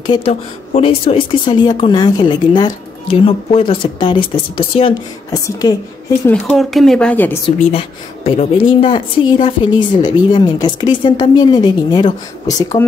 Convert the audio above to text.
Coqueto, por eso es que salía con Ángela Aguilar. Yo no puedo aceptar esta situación, así que es mejor que me vaya de su vida. Pero Belinda seguirá feliz de la vida mientras Christian también le dé dinero, pues se come.